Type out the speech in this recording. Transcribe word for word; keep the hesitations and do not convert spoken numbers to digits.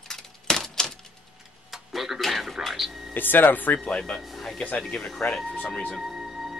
Welcome to the Enterprise. It said on free play, but I guess I had to give it a credit for some reason.